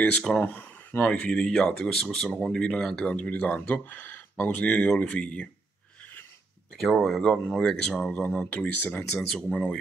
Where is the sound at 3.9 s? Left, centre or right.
Left.